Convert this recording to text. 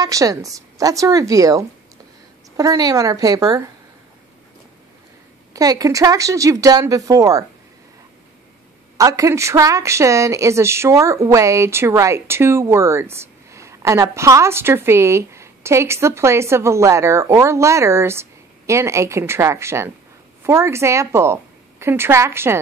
Contractions. That's a review. Let's put our name on our paper. Okay, contractions you've done before. A contraction is a short way to write two words. An apostrophe takes the place of a letter or letters in a contraction. For example, contraction.